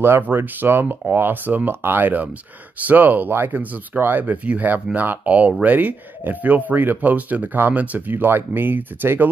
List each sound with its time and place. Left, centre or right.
0.0 s speech: right